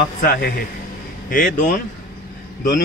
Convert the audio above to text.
आहे हे. हे दोन्ही.